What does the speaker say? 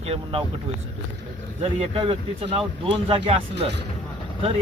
म्हणून नाव कट व्हायचं. जर एका व्यक्तीचं नाव दोन जागी असलं तर.